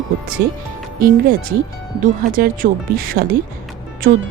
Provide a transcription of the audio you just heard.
হচ্ছে ইংরাজি 2024 সালের 14।